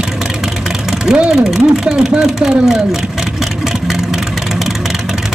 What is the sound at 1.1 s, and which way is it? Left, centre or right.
Speech, centre.